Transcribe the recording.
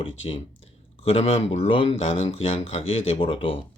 버리지. 그러면 물론 나는 그냥 가게 내버려둬.